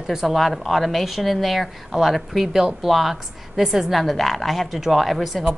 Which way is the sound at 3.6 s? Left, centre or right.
Centre.